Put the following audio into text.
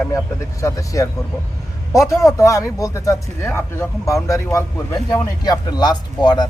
আমি আপনাদের সাথে শেয়ার করব। প্রথমত আমি বলতে চাচ্ছি যে আপনি যখন বাউন্ডারি ওয়াল করবেন, যেমন এটি আপনার লাস্ট বর্ডার।